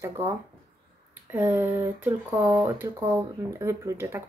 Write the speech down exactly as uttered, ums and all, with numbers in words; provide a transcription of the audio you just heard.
tego, yy, tylko, tylko wypluć, że tak.